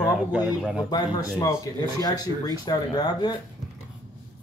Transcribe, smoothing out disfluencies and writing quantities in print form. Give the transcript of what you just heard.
Probably would let her smoke it if she actually reached out and grabbed it.